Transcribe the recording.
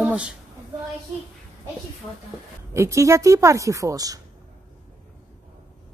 Όμως. Εδώ έχει φώτα. Εκεί γιατί υπάρχει φως;